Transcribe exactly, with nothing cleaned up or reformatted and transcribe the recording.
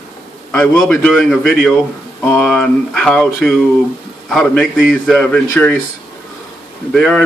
I will be doing a video on how to how to make these uh, Venturis. They are